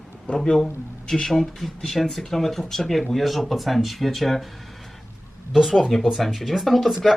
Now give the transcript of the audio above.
Robią dziesiątki tysięcy kilometrów przebiegu, jeżdżą po całym świecie, dosłownie po całym świecie. Więc te motocykle